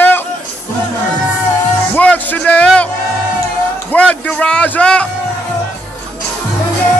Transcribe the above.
Work, Chanel. Work, Daraja.